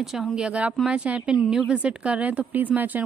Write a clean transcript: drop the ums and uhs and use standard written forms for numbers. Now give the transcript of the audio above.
चाहूँगी अगर आप हमारे चैनल पे न्यू विजिट कर रहे हैं तो प्लीज़ हमारे चैनल।